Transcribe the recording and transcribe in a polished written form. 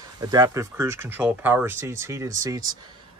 Adaptive cruise control, power seats, heated seats.